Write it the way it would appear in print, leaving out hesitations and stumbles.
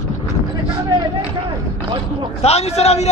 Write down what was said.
Stáhni se, Davide!